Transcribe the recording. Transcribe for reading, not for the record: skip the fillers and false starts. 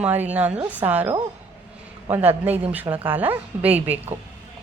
ಇಲ್ಲ ಅಂದರೂ ಸಾರು ಒಂದು 15 ನಿಮಿಷಗಳ ಕಾಲ ಬೇಯಬೇಕು.